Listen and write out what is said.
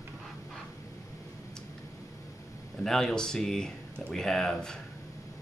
And now you'll see that we have